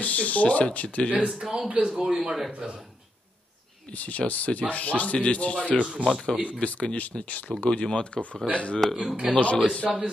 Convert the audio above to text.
64. И сейчас с этих 64 матхов бесконечное число Гаудия матхов размножилось.